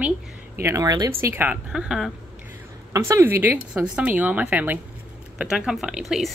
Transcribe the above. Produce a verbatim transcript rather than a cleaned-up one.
Me. You don't know where I live, so you can't. Haha. Um, some of you do, so some of you are my family. But don't come find me, please.